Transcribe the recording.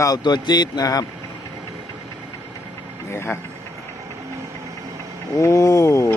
ข้าวตัวจี๊ดนะครับ นี่ฮะ โอ้